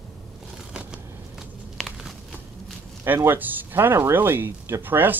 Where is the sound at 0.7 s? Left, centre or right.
Centre.